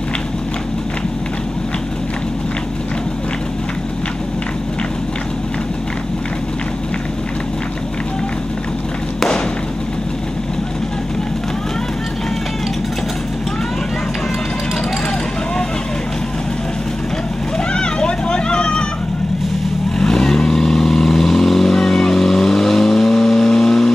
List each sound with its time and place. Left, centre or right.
17.7 s vehicle: left
20.0 s vehicle: centre